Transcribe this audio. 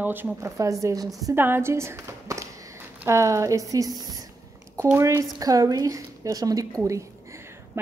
Ótimo para fazer as necessidades. Esses curry, eu chamo de curry.